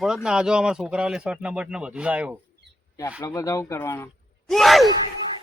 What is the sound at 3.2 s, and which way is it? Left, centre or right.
Speech, left.